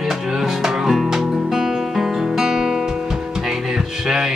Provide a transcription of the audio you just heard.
It just grows. Ain't it a shame?